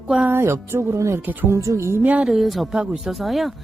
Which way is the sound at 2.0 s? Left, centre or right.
Right.